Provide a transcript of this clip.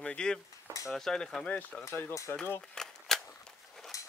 מגיב, אתה רשאי ל-5, אתה רשאי לדרוך כדור.